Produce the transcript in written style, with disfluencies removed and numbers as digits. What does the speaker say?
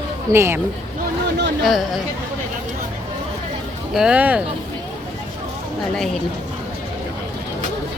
แหนม เออ เออ เออ อะไรเห็น